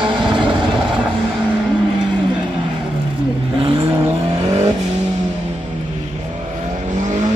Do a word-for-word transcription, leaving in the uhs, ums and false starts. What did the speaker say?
(no speech)